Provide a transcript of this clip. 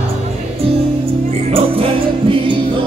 Y no te pido.